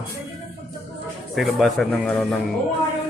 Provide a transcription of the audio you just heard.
Sa labasan ng ano ng.